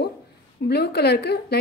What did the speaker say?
Blue கலருக்கு.